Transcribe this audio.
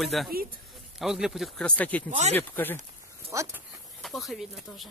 Да. А вот Глеб идет как раз с ракетницей. Глеб, покажи. Вот. Плохо видно тоже.